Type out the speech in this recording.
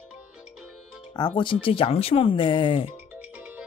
악어 진짜 양심 없네.